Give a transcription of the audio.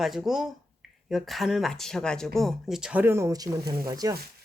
가지고 이거 간을 맞추셔 가지고 이제 절여 놓으시면 되는 거죠.